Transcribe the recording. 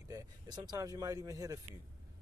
That. And sometimes you might even hit a few.